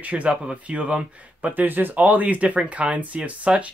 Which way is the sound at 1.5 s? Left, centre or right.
Right.